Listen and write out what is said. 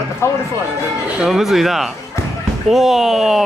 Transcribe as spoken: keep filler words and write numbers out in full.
倒れそうやな、全部。むずいな。おお。